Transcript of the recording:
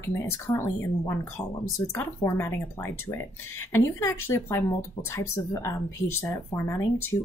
Document is currently in one column, so it's got a formatting applied to it. And you can actually apply multiple types of page setup formatting to